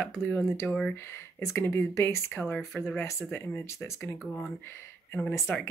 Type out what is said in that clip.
That blue on the door is going to be the base colour for the rest of the image that's going to go on, and I'm going to start